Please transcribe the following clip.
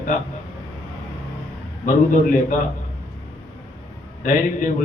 మరుగుదొడ్డి లేక, dining table.